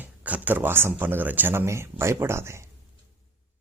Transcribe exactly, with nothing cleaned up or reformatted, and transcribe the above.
கர்த்தர் வாசம் பண்ணுகிற ஜனமே, பயப்படாதே.